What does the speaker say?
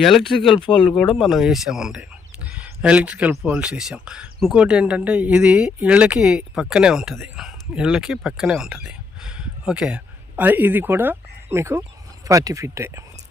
Electrical pole కూడా మనం వేసామండి, ఎలక్ట్రికల్ పోల్స్ వేసాం. ఇంకోటి ఏంటంటే ఇది ఇళ్ళకి పక్కనే ఉంటుంది, ఇళ్ళకి పక్కనే ఉంటుంది. ఓకే, ఇది కూడా మీకు 40 ఫీటే.